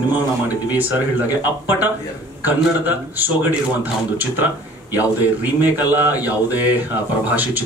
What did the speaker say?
ಸಿನಿಮಾವನ್ನ ಮಾಡಿದ್ವಿ. ಸರ್ ಹೇಳಿದಾಗೆ ಅಪ್ಪಟ ಕನ್ನಡದ ಸೊಗಡಿರುವಂತಹ ಒಂದು ಚಿತ್ರ, ಯಾವುದೇ ರೀಮೇಕ್ ಅಲ್ಲ, ಯಾವುದೇ ಪರಭಾಷೆ ಚಿತ್ರ.